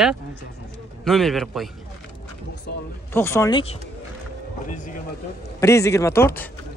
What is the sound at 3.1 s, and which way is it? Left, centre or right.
Speech, centre.